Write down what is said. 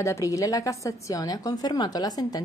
Ad aprile la Cassazione ha confermato la sentenza.